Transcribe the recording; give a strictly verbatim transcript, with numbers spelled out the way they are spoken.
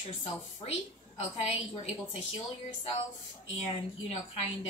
Yourself free, okay? You were able to heal yourself and, you know, kind